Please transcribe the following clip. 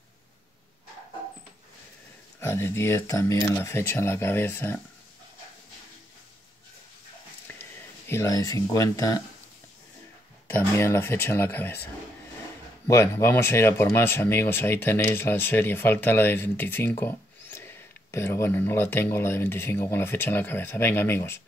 La de 10 también la fecha en la cabeza. Y la de 50 también la fecha en la cabeza. Bueno, vamos a ir a por más, amigos. Ahí tenéis la serie. Falta la de 25. Pero bueno, no la tengo la de 25 con la fecha en la cabeza. Venga, amigos.